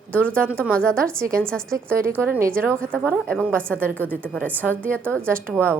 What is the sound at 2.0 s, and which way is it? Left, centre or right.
A woman's voice, centre.